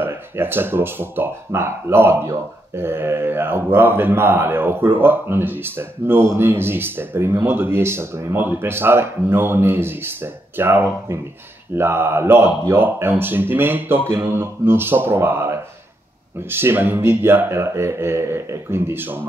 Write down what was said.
E accetto lo sfottò, ma l'odio, augurare del male o quello, oh, non esiste, non esiste, per il mio modo di essere, per il mio modo di pensare, non esiste, chiaro? Quindi l'odio è un sentimento che non so provare, insieme all'invidia e quindi insomma.